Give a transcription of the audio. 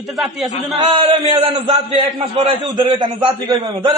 যাত্রী আছিল না? আরে মিয়া জানো যাত্রী এক মাস পরে আছে উদ্ধার কইতা না যাত্রী কই পাবো।